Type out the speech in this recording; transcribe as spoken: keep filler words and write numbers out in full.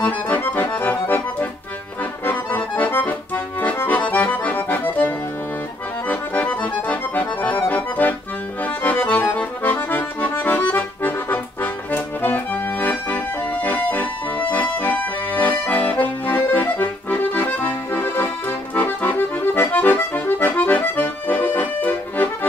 (no speech)